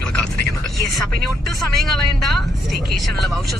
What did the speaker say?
കാത്തിരിക്കുന്നുണ്ട്. യെസ്, അപ്പൊ ഇനി ഒട്ടും സമയം കളയണ്ട. സ്റ്റേക്കേഷനിലെ വൗച്ചേഴ്സ്.